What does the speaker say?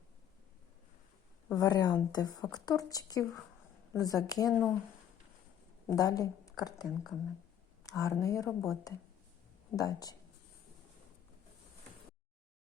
Варіанти фактурчиків закину далі картинками. Гарної роботи! Удачі!